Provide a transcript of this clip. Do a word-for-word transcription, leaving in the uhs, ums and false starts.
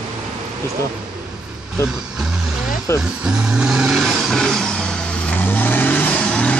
Förstår. Fem. Fem.